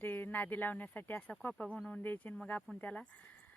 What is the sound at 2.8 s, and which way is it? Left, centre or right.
Speech, centre.